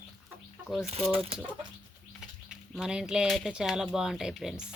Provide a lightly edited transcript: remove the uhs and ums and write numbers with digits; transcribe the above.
కోసుకోవచ్చు. మన ఇంట్లో అయితే చాలా బాగుంటాయి ఫ్రెండ్స్.